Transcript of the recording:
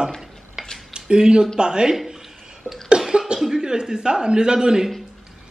Et une autre pareille. Vu qu'il restait ça, elle me les a donnés.